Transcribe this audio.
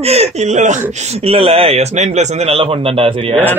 இல்லடா, இல்ல S9 Plus வந்து நல்ல போன் தான்டா, சரியா?